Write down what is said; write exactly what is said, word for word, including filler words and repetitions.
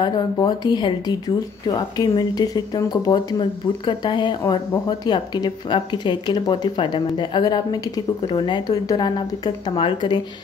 और बहुत ही healthy juice जो आपके इम्यूनिटी सिस्टम को बहुत ही मजबूत करता है और बहुत ही आपके लिए, आपकी सेहत के लिए बहुत ही फ़ायदेमंद है। अगर आप में किसी को कोरोना है तो इस दौरान आप इसका इस्तेमाल करें।